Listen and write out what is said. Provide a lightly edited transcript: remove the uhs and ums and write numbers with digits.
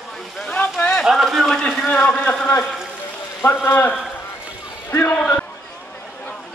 En natuurlijk is hij weer als eerste weg. Met 400.